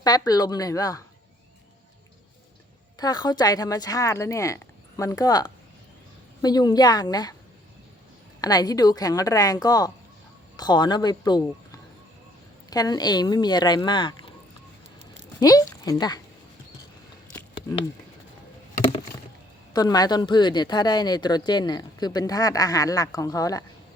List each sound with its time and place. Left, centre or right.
0.0 s speech: centre
3.0 s speech: centre
8.4 s speech: centre
15.4 s speech: centre
18.8 s rowboat: left
19.7 s speech: centre